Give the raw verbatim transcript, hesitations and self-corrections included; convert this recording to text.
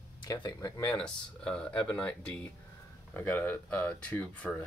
Can't think, McManus uh, Ebonite D. I got a, a tube for a